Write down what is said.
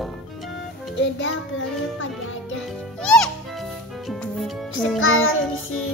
Udah pulangnya pagi aja. Sekarang di sini.